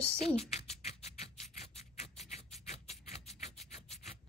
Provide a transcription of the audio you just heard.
Sí.